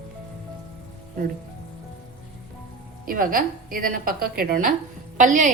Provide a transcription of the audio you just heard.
ನೋಡಿ, ಇವಾಗ ಇದನ್ನು ಪಕ್ಕಕ್ಕಿಡೋಣ. ಪಲ್ಯ.